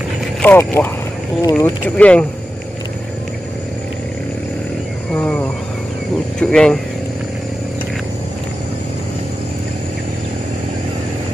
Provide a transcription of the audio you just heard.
Oh, lucu geng. Oh, lucu geng.